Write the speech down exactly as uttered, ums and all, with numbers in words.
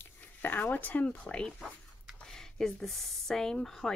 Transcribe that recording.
But our template is the same height.